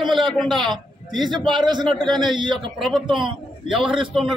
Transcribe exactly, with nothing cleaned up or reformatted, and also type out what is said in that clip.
లేకుండా తీసి పారేసినట్టుగానే ఈ యొక్క ప్రభుత్వం వ్యవహరిస్తున్న.